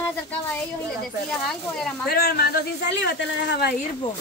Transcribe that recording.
Acercaba a ellos y les decías algo, era más. Pero Armando sin saliva te la dejaba ir, po.